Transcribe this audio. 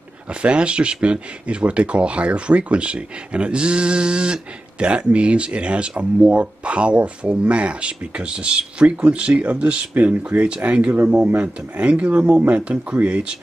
A faster spin is what they call higher frequency. And a zzz, that means it has a more powerful mass because the frequency of the spin creates angular momentum. Angular momentum creates